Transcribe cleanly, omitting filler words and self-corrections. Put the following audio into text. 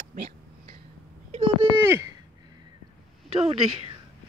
Come here. You go there. Dodie.